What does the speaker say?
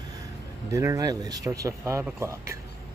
Dinner nightly starts at 5 o'clock.